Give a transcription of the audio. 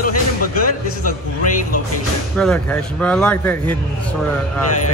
Little hidden, but good. This is a great location. Great location, but I like that hidden sort of